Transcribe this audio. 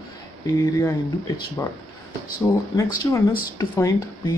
area into h bar. So next one is to find P.